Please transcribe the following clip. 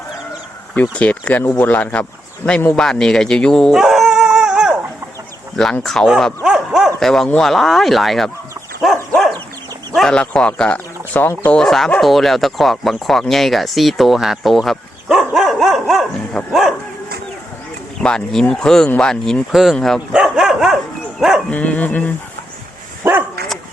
อยู่เขตเขื่อนอุบลรัตน์ครับ ในหมู่บ้านนี่ก็จะอยู่หลังเขาครับ แต่ว่างัวหลายหลายครับ แต่ละคอกก็สองโตสามโตแล้วแต่คอกบางคอกใหญ่ก็สี่โตห้าโตครับ นี่ครับ บ้านหินเพิงบ้านหินเพิงครับ